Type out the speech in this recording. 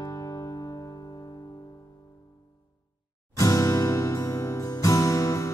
(no speech)